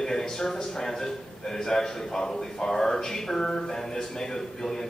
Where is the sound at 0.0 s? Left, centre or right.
Centre.